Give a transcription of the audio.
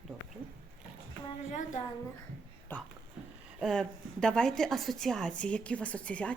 Добре. Мережа даних. Так. Давайте асоціації. Які в асоціації?